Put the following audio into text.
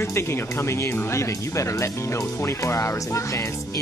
You're thinking of coming in or leaving, you better let me know 24 hours in advance.